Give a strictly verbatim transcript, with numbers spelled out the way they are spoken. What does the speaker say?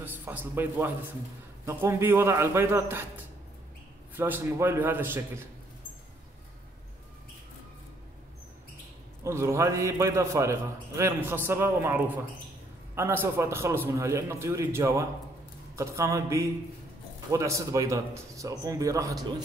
فحص البيض واحد اثنين. نقوم بوضع البيضة تحت فلاش الموبايل بهذا الشكل. انظروا، هذه بيضة فارغة غير مخصبة ومعروفة. أنا سوف أتخلص منها لأن طيور الجاوا قد قامت بوضع ست بيضات. سأقوم بإراحة الأنثى.